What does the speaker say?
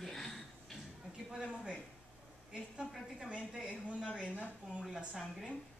Bien, aquí podemos ver, esta prácticamente es una vena con la sangre.